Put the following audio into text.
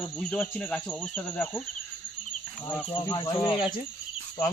বুঝতে পারছি না গাছের অবস্থাটা দেখো, খুবই ভয় লেগে গেছে। তো।